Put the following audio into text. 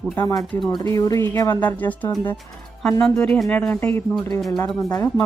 ಊಟ ಮಾಡ್ತೀವಿ ನೋಡ್ರಿ. ಇವರು ಈಗ ಬಂದಾರ, ಜಸ್ಟ್ ಒಂದು 11:30 12 ಗಂಟೆಗೆ ಇತ್ತು ನೋಡ್ರಿ ಇವರೆಲ್ಲರೂ ಬಂದಾಗ.